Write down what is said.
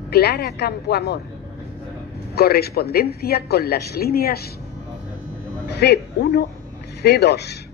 Clara Campoamor. Correspondencia con las líneas C1, C2.